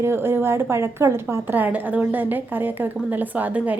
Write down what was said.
ഒരുപാട് പഴക്കമുള്ളൊരു പാത്രമാണ്. അതുകൊണ്ട് തന്നെ കറിയൊക്കെ വെക്കുമ്പോൾ നല്ല സ്വാദും കാര്യം.